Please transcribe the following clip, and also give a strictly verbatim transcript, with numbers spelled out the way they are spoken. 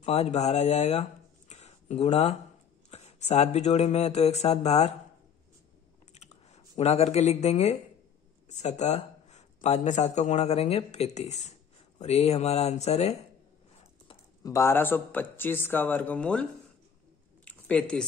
पाँच बाहर आ जाएगा, गुणा सात भी जोड़े में है तो एक साथ बाहर गुणा करके लिख देंगे, सतह पाँच में सात का गुणा करेंगे पैंतीस, और यही हमारा आंसर है बारह सौ पच्चीस का वर्गमूल पैंतीस।